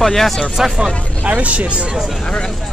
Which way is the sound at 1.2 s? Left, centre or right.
Right.